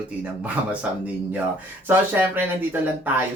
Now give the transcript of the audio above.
Ng Mama Sam ninyo. So, syempre, nandito lang tayo.